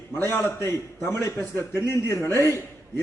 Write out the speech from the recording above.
மலையாளத்தை, தமிழை பேசுகிற தென்னிந்தியர்களை.